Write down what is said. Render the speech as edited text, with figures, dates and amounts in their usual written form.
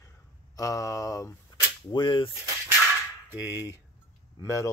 With a metal.